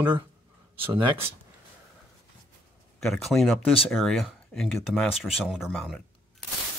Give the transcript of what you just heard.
So next, got to clean up this area and get the master cylinder mounted.